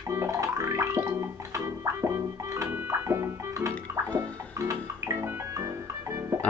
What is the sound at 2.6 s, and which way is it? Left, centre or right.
Music, right.